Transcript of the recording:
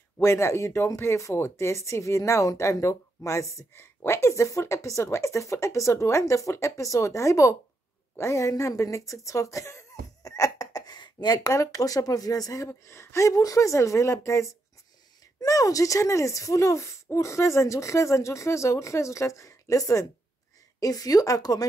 When you don't pay for DStv now, Ntando must. Where is the full episode? Where is the full episode? We want the full episode. Hayibo. Hayi, nihambe ne-TikTok. Ngiyaqala ukuxosha ama-viewers. Hayibo, hayibo, uhlweza livela, guys. Now nje channel is full of uhlweza nje, uhlweza nje, uhlweza, uhlweza, uhlweza. Listen, if you are commercial.